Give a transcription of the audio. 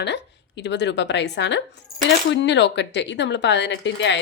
20 രൂപ പ്രൈസാണ്. പിന്നെ കുഞ്ഞു ലോക്കറ്റ്, ഇത് നമ്മൾ 18-ന്റെ.